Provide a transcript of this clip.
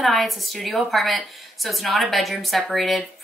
It's a studio apartment, so it's not a bedroom separated.